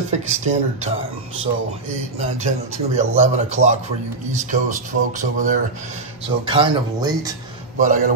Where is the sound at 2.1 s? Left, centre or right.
Centre.